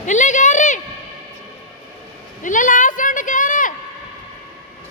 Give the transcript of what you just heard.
ഇല്ല, കേറി. ഇല്ല, ലാസ്റ്റ് റൗണ്ട് കേറ്.